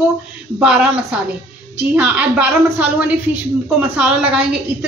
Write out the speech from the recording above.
12 मसाले। जी हाँ, आज 12 मसालों वाली फ़िश को मसाला लगाएंगे।